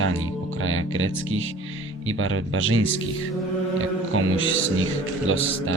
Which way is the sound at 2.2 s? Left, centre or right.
Right.